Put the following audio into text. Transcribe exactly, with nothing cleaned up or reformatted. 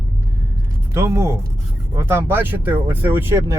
Тому, отам бачите, оце учебне.